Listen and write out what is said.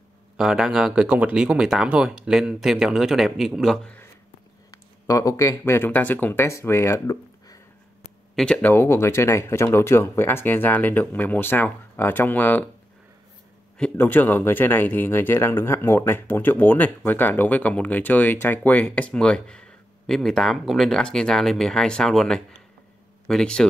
Đang cưới công vật lý có 18 thôi, lên thêm tẹo nữa cho đẹp đi cũng được. Rồi ok, bây giờ chúng ta sẽ cùng test về những trận đấu của người chơi này ở trong đấu trường với Asgenza lên được 11 sao. Ở trong đấu trường ở người chơi này thì người chơi đang đứng hạng 1 này, 4 triệu 4 này, với cả đấu với cả một người chơi trai quê S10 VIP 18 cũng lên được Asgenza lên 12 sao luôn này. Về lịch sử.